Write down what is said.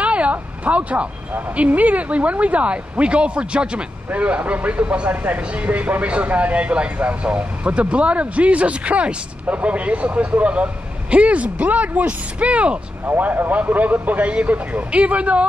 Kotowtow. Immediately when we die, we go for judgment. त्यही हाम्रो मृत्यु पछाडि चाहिँ हामी सिधै परमेश्वर कहाँ न्यायको लागि जान्छौँ। But the blood of Jesus Christ, तर प्रभु येशू ख्रीष्टको रगत, His blood was spilled. उहाँको रगत बगाइएको थियो। Even though